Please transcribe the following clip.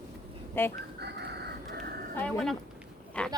Te. Ay, walang. Ah.